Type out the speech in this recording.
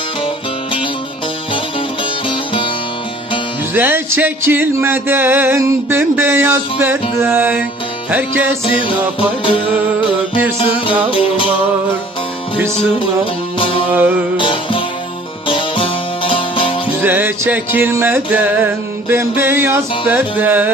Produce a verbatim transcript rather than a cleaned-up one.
Yüze çekilmeden bembeyaz perde, herkesin apayrı bir sınavı var, bir sınavı var. Yüze çekilmeden bembeyaz perde.